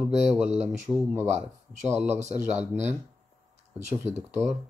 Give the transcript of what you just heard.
ولا من شو ما بعرف. ان شاء الله بس ارجع لبنان بدي أشوف لي دكتور.